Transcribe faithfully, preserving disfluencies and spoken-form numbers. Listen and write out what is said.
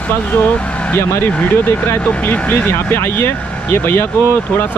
पास जो ये हमारी वीडियो देख रहा है तो प्लीज़ प्लीज़ यहाँ पे आइए, ये भैया को थोड़ा।